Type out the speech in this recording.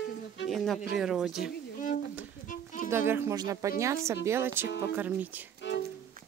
и на природе. Туда вверх можно подняться, белочек покормить.